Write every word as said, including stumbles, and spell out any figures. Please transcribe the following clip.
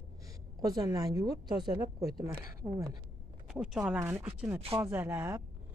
Qozonlarni yuvib, tozalab qo'ydim mana. Mana o'choqlarni ichini tozalab.